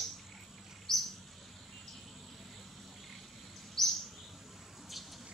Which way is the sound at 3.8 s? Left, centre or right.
Centre.